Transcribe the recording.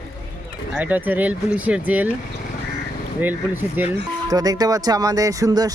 আর এটা হচ্ছে রেল পুলিশের জেল, রেল পুলিশের জেল। তো দেখতে পাচ্ছ আমাদের সুন্দর।